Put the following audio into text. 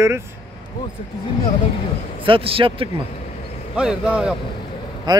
18-20'ye kadar gidiyor. Satış yaptık mı? Hayır, daha yapmadım.